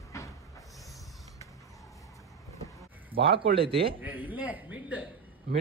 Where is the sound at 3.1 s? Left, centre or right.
Centre.